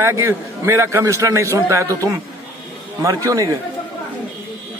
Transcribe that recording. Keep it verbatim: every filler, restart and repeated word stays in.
है कि मेरा कमिश्नर नहीं सुनता है, तो तुम मर क्यों नहीं गए?